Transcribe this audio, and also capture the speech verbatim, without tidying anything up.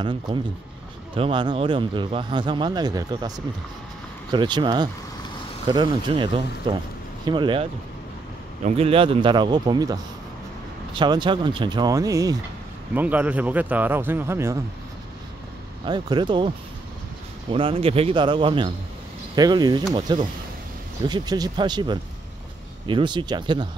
많은 고민, 더 많은 어려움들과 항상 만나게 될 것 같습니다. 그렇지만 그러는 중에도 또 힘을 내야죠. 용기를 내야 된다라고 봅니다. 차근차근 천천히 뭔가를 해보겠다라고 생각하면, 아유, 그래도 원하는 게 백이다라고 하면 백을 이루지 못해도 육십, 칠십, 팔십은 이룰 수 있지 않겠나.